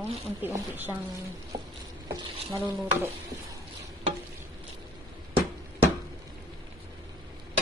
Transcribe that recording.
Unti-unti siyang naluluto.